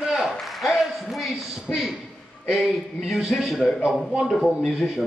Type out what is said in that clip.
Now, as we speak, a musician, a wonderful musician.